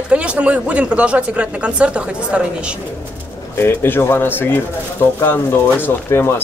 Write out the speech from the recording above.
Конечно, мы их будем продолжать играть на концертах, эти старые вещи. Ellos van a seguir tocando esos temas.